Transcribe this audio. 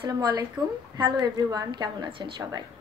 আসসালামু আলাইকুম, hello everyone, কেমন আছেন সবাই?